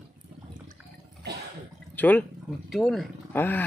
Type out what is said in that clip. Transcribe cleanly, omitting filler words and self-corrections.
Cul. Ucul. Ah.